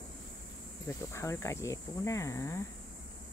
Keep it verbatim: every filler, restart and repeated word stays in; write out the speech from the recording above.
이것도 가을까지 예쁘구나.